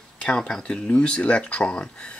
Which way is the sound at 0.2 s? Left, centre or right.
Centre.